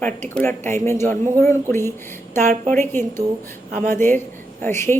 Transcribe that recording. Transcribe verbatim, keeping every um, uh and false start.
Particular টাইমে জন্মগ্রহণ করি, তারপরে কিন্তু আমাদের সেই।